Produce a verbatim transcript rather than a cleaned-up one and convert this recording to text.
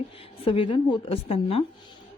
संवेदन होत असताना.